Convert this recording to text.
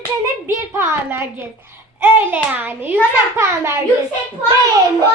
Bir puan vereceğiz. Öyle yani. Yüksek puan vereceğiz. Yüksek puan. Beğeni.